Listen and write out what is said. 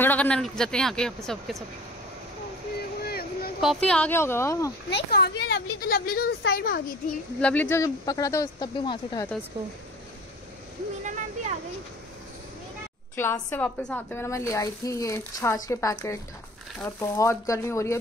झगड़ा करने लग जाते हैं यहाँ के, यहाँ पे सब के सब। कॉफी आ गया होगा। नहीं कॉफी है, लवली तो उस साइड भागी थी। लवली जो पकड़ा था तब भी वहाँ से उठाया था उसको। मीना मैम भी आ गई। क्लास से वापस आते हुए ना मैं ले आई थी ये छाछ के पैकेट। और बहुत गर्मी हो रही है।